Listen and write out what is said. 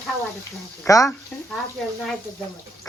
खाऊ वाटत नाही. का? आपल्याला नाही तर जमत.